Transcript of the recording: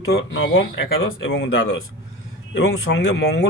নবম, একাদশ এবং দ্বাদশ, এবং সঙ্গে মঙ্গল।